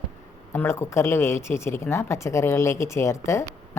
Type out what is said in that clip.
നമ്മൾ കുക്കറിൽ വേവിച്ച് വെച്ചിരിക്കുന്ന പച്ചക്കറികളിലേക്ക് ചേർത്ത്.